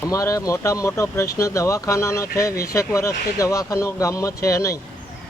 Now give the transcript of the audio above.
અમારે મોટામાં મોટો પ્રશ્ન દવાખાનાનો છે. 20એક વર્ષથી દવાખાનું ગામમાં છે નહીં.